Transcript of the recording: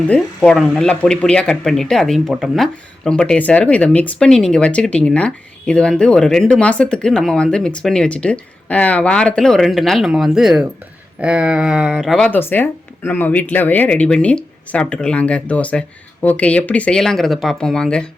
வந்து போடணும். நல்லா பொடி பொடியாக கட் பண்ணிவிட்டு அதையும் போட்டோம்னா ரொம்ப டேஸ்ட்டாக இருக்கும். இதை மிக்ஸ் பண்ணி நீங்கள் வச்சுக்கிட்டிங்கன்னா இது வந்து ஒரு 2 மாதத்துக்கு நம்ம வந்து மிக்ஸ் பண்ணி வச்சுட்டு வாரத்தில் ஒரு 2 நாள் நம்ம வந்து ரவா தோசையை நம்ம வீட்டில் ரெடி பண்ணி சாப்பிட்டுக்கலாங்க தோசை. ஓகே, எப்படி செய்யலாங்கிறத பார்ப்போம் வாங்க.